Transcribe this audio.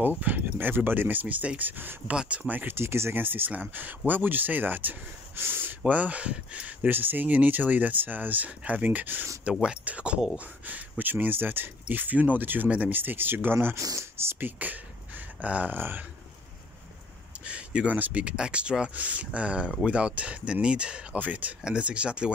Pope. Everybody makes mistakes, but my critique is against Islam. Why would you say that? Well, there's a saying in Italy that says having the wet coal, which means that if you know that you've made a mistake, you're gonna speak extra without the need of it. And that's exactly what